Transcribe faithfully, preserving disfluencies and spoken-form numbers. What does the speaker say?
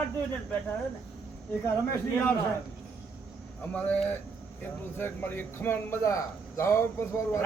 જોઈને બેઠા છે ને. એક આ રમેશની આવશે. અમારે એટલું છે કે મારી ખમાન મજા જાઓ પસવારું.